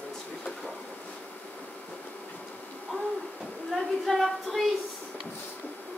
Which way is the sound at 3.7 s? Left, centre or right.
Centre.